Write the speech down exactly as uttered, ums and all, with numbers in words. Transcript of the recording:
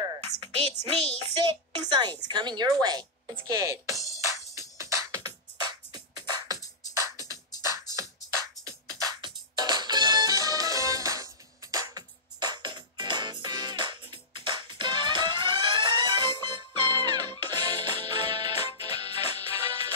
It's me, Sid Science, coming your way. It's Kid.